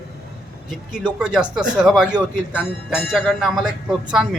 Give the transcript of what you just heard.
जितकी लोक जास्त सहभागी होतील, त्यांच्याकडनं आम्हाला एक प्रोत्साहन मिळेल.